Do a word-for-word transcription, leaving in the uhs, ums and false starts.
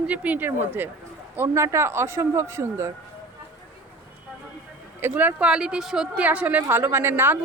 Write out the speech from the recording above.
প্রিন্টের মধ্যে ওড়নাটা অসম্ভব সুন্দর। এগুলার কোয়ালিটি সত্যি আসলে ভালো, মানে না।